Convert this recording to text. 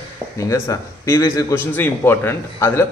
நீங்கள் PVS கொஷின்ஸும் important, அதில்.